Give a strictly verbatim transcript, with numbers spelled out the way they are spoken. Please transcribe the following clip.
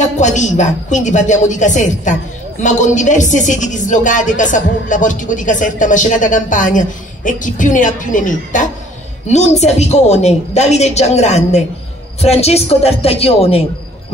Acquaviva, quindi parliamo di Caserta, ma con diverse sedi dislocate, Casapulla, Portico di Caserta, Macerata Campania e chi più ne ha più ne metta, Nunzia Picone, Davide Giangrande, Francesco Tartaglione,